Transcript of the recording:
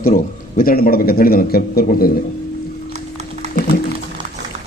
ವಿತರಣೆ ಮಾಡಬೇಕಂತ ಹೇಳಿ ನಾನು ಕೋರ್ಕೊಳ್ತಾ ಇದ್ದೇನೆ.